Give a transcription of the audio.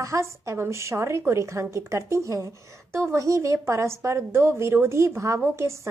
साहस एवं शौर्य को रेखांकित करती हैं, तो वहीं वे परस्पर दो विरोधी भावों के।